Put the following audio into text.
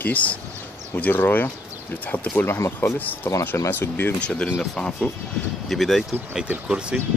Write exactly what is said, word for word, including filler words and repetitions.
كيس، ودي الراية اللي بتتحط فوق المحمل خالص، طبعا عشان مقاسه كبير مش قادرين نرفعها فوق. دي بدايته آية الكرسي.